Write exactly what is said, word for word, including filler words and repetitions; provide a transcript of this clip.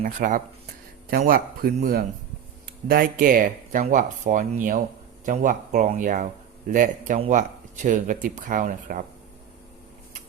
นะครับ จังหวะพื้นเมือง ได้แก่ จังหวะฟ้อนเงี้ยว จังหวะกลองยาว และจังหวะเชิงกระติบข้าวนะครับ